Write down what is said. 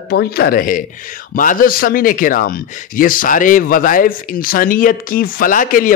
पहुंचता रहे। मुअज़्ज़ज़ सामीन किराम, ये सारे वज़ाइफ इंसानियत की फ़लाह के लिए।